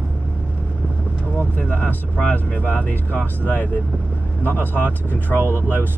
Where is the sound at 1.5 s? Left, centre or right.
Left.